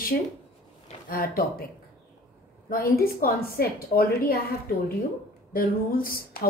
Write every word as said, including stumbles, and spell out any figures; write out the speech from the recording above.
Uh, topic. Now in this concept already I have told you the rules, how